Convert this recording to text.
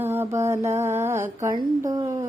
ಬಲ ಕಂಡು.